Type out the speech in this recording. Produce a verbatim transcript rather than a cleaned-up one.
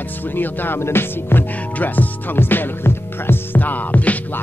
With Neil Diamond in a sequin dress, tongues manically depressed. Ah, bitch.